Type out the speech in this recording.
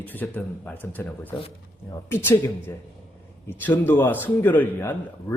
주셨던 말씀처럼 그죠? 빛의 경제, 이 전도와 선교를 위한.